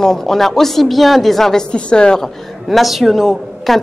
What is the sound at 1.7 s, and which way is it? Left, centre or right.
Speech, centre.